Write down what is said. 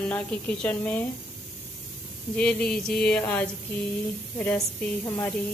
अन्ना की किचन में। ये लीजिए आज की रेसिपी हमारी।